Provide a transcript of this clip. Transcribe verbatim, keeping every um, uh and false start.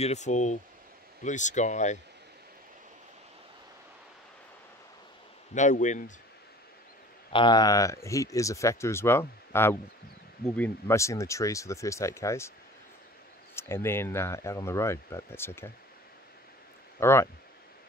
Beautiful blue sky, no wind. Uh, heat is a factor as well. Uh, we'll be mostly in the trees for the first eight Ks and then uh, out on the road, but that's okay. All right.